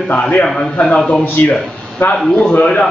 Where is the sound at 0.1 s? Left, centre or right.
Left.